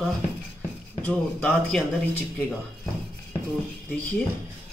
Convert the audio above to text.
जो दांत के अंदर ही चिपकेगा। तो देखिए।